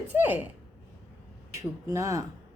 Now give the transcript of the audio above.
শুকনা।